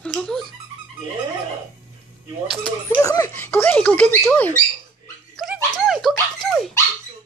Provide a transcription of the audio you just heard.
Yeah. You want the little Come here. Go get it. Go get the toy. Go get the toy. Go get the toy.